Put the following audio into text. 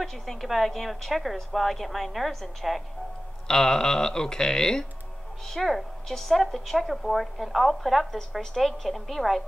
What you think about a game of checkers while I get my nerves in check? Okay. Sure. Just set up the checkerboard and I'll put up this first aid kit and be right